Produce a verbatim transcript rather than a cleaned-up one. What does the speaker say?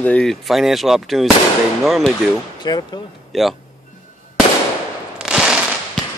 The financial opportunities that they normally do. Caterpillar? Yeah.